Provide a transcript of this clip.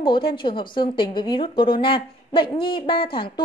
Bố thêm trường hợp dương tính với virus corona, bệnh nhi 3 tháng tuổi.